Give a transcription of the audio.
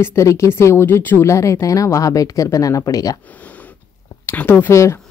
इस तरीके से वो जो चूल्हा रहता है ना, वहाँ बैठकर बनाना पड़ेगा। तो फिर।